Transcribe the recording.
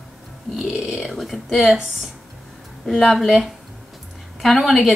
Yeah, look at this. Lovely. Kind of want to get